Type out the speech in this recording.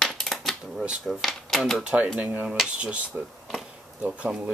The risk of under tightening them is just that they'll come loose.